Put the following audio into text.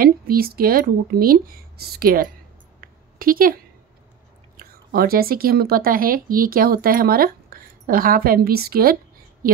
N V square root mean square, ठीक है। और जैसे कि हमें पता है ये क्या होता है हमारा half M we square, ये।